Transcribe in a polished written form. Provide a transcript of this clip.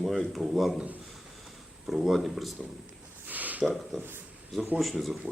Мають провладні представники. Так. Захочеш, не захочеш.